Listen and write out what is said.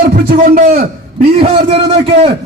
അർപ്പിച്ചുകൊണ്ട് ബീഹാർ ജനതയ്ക്ക്.